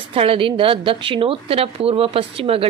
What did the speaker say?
ಸ್ಥಳದಿಂದ ದಕ್ಷಿಣೋತ್ತರ ಪೂರ್ವ ಪಶ್ಚಿಮಗಳ.